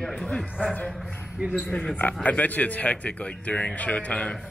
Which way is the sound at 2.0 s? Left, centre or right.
Left.